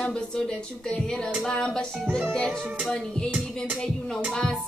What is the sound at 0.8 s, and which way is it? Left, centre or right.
Speech, centre.